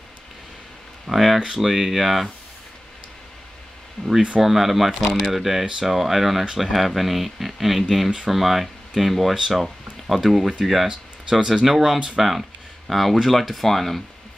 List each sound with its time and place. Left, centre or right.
1.1 s speech: centre
4.0 s speech: centre
4.4 s speech: centre
10.9 s speech: centre